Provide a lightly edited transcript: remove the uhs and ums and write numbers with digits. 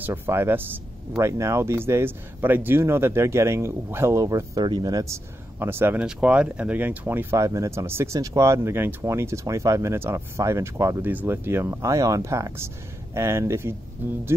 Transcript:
Or 5S right now these days, but I do know that they're getting well over 30 minutes on a 7-inch quad, and they're getting 25 minutes on a 6-inch quad, and they're getting 20 to 25 minutes on a 5-inch quad with these lithium ion packs. And if you do